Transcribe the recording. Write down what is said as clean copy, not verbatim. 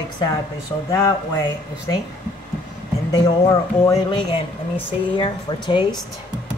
Exactly, so that way, you see? And they are oily, and let me see here for taste.